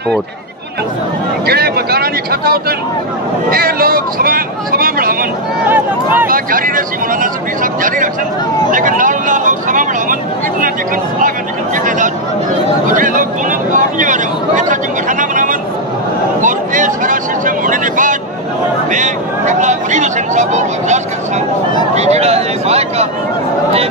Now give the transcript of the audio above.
ووٹ۔ جڑے مکاناں دی چھتاں ہوتن، اے لوگ سبھاں بناون۔ بات جاری رہسی، مولانا صفی صاحب جاری رکھسن، لیکن نال نال لوگ سبھاں بناون، اتنا دیکھن، آگے دیکھن کی تعداد۔ اور جڑے لوگ دونوں کو اپنی جگہ رہو، اتھا جمخانہ بناون۔ اور اے سارا سسٹم ہونے کے بعد میں قبلہ فرید حسین صاحب کو گزارش کرساں کہ جڑا اے مائک آ، اے۔